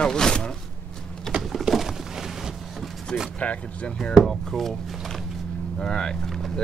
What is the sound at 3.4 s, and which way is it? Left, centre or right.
Speech, left.